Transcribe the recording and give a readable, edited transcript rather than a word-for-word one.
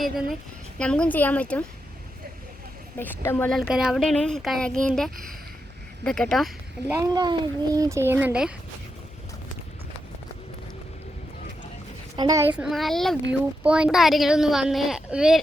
ഇതൊന്ന് നമുക്കും ചെയ്യാൻ പറ്റും. ഇവിടെ ഇഷ്ടംപോലെ ആൾക്കാർ അവിടെയാണ് കയാക്കിങ്ങിന്റെ ഇതൊക്കെ കേട്ടോ. എല്ലാവരും കയാക്കിങ് ചെയ്യുന്നുണ്ട്. കണ്ട ഗൈസ്, നല്ല വ്യൂ പോയിന്റ്. ആരെങ്കിലും ഒന്ന് വന്ന്.